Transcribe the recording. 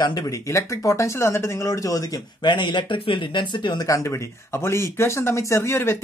കണ്ടുപിടി. Electric potential തന്നിട്ട് നിങ്ങളോട് ചോദിക്കും, വേണേ electric field intensity ഒന്ന് കണ്ടുപിടി. അപ്പോൾ ഈ ഇക്വേഷൻ തമ്മിൽ ചെറിയൊരു